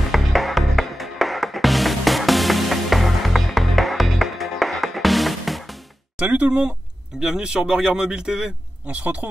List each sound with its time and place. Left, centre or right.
0.1 s music: centre
6.1 s a man's voice: centre
8.8 s speech: centre